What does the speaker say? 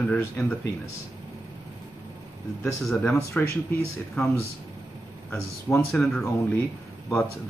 In the penis. This is a demonstration piece. It comes as one cylinder only, but